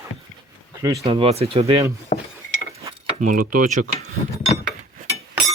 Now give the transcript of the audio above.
Ключ на 21, молоточок.